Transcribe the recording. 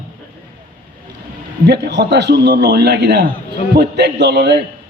Bekke hotá cúndor no óil náki na? Fottek dolore